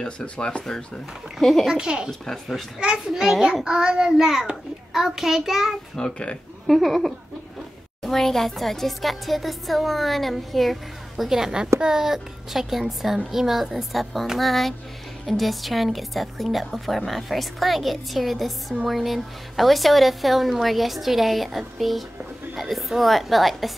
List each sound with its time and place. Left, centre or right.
0.0 s speech: centre
1.4 s a woman's voice: centre
1.7 s a child's voice: centre
2.0 s a woman's voice: centre
2.8 s a child's voice: centre
5.9 s speech: centre
6.7 s a woman's voice: centre
11.2 s a child's voice: centre